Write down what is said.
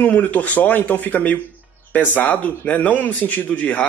Num monitor só, então fica meio pesado, né? Não no sentido de